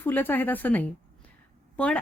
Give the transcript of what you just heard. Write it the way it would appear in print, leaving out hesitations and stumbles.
फुलच आहेत असं नाही, पण.